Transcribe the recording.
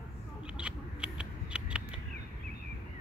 (no speech)